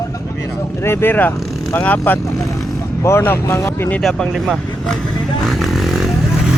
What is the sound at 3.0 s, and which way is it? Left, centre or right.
Speech, left.